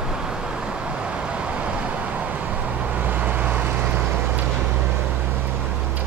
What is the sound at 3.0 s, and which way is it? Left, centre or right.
Vehicle, right.